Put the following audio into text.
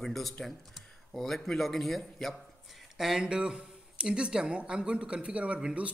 Windows 10. Let me log in here. Yep. And in this demo, I'm going to configure our Windows